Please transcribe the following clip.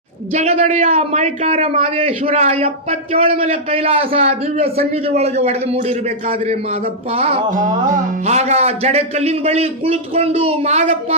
ಜಗದೊಡೆಯ ಮೈಕಾರ ಮಾದೇಶ್ವರ 77 ಮಲೆ ಕೈಲಾಸ ದಿವ್ಯ ಸನ್ನಿಧಿ ಒಳಗೆ ಒಡೆದು ಮೂಡಿರಬೇಕಾದ್ರೆ ಮಾದಪ್ಪ ಆಗ ಜಡೆ ಕಲ್ಲಿನ ಬಳಿ ಕುಳಿತುಕೊಂಡು ಮಾದಪ್ಪ.